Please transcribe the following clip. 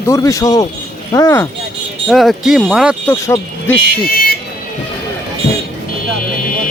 দুর্বিষহ, হ্যাঁ, কি মারাত্মক সব দৃশ্য।